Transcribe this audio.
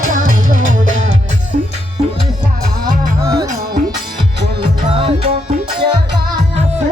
জানো না তুমি ছাড়া।